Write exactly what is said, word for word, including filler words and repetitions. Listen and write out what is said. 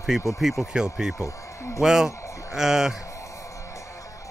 People, people kill people. Well, uh,